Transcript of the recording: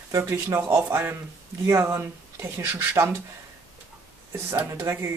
Wirklich noch auf einem geringeren technischen Stand. Es ist eine dreckige